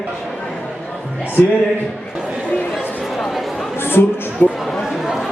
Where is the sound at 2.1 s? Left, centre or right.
Centre.